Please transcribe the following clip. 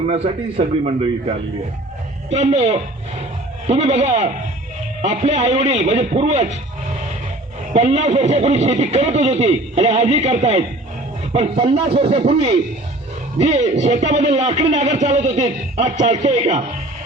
करण्यासाठी ही सगळी मंडळी इथे आलेली आहे. मित्रांनो, तुम्ही बघा, आपले आई वडील म्हणजे पूर्वज 50 वर्षापूर्वी शेती करतच होती आणि आजही करतायत. पण 50 वर्षापूर्वी जे शेतामध्ये लाकडी नांगर चालत होते, आज चालतोय का?